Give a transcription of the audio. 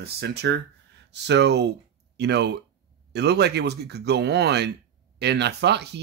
The center. So, you know, it looked like it could go on, and I thought he